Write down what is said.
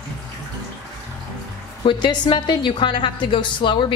With this method, you kind of have to go slower.